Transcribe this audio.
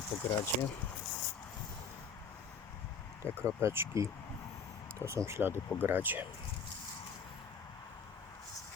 Po gradzie. Te kropeczki to są ślady po gradzie.